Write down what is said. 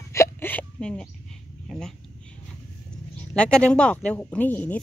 นี่เนี่ย เห็นไหม แล้วก็ยังบอกเลยนี่นี่